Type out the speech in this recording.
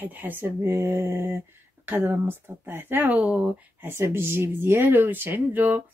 حسب قدر المستطاع تاعو، حسب الجيب ديالو واش عنده.